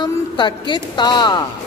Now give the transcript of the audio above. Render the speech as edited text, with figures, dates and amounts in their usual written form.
Takita.